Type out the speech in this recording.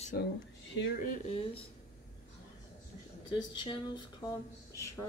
So here it is. This channel's called.